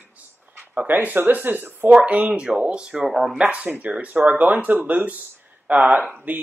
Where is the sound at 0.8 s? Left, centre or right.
Right.